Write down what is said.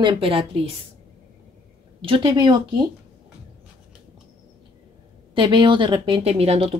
Una emperatriz. Yo te veo aquí, te veo de repente mirando tu